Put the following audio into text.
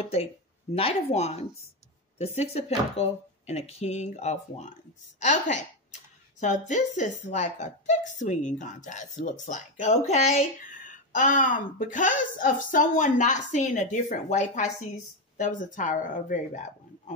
With the Knight of Wands, the Six of Pentacles, and a King of Wands. Okay. So this is like a dick swinging contest, it looks like, okay? Because of someone not seeing a different way, Pisces, that was a Tara, a very bad one.